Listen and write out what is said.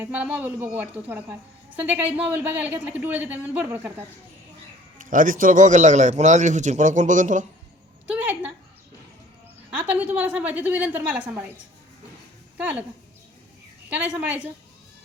मला मोबाईल बघू वाटतो थोडाफार. संध्याकाळी मोबाईल बघायला घेतला की डोळे देतात म्हणून बडबड करतात. आधीच तुला गॉगल लागलाय, पुन्हा आंधळी होशील, पुन्हा कोण बघन तुला? तुम्ही आहेत ना. आता मी तुम्हाला सांभाळते, तुम्ही नंतर मला सांभाळायचं. कळालं का? का नाही सांभाळायचं?